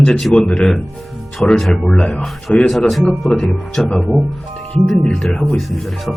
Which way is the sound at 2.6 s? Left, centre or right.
Centre.